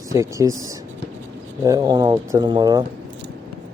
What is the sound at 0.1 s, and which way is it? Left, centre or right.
Speech, centre.